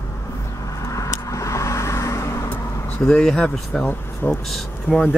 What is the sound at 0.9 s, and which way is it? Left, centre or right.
Vehicle, left.